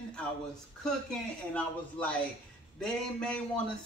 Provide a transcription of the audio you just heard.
I was cooking, and I was like, they may want to